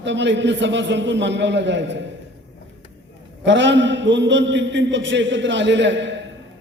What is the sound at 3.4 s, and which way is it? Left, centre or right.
A man's voice, right.